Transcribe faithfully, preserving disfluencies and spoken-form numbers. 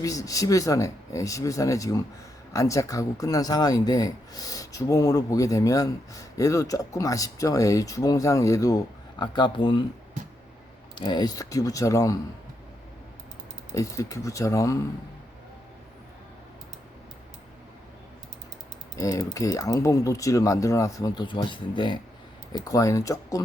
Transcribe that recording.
십일선에, 예, 십일선에 지금 안착하고 끝난 상황인데, 주봉으로 보게 되면 얘도 조금 아쉽죠. 예, 주봉상 얘도 아까 본 예, 에스큐브처럼 에스큐브처럼 예, 이렇게 양봉 도찌를 만들어 놨으면 더 좋았을 텐데, 에코아이는 조금.